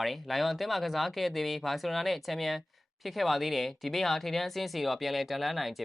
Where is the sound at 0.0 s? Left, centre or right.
Centre.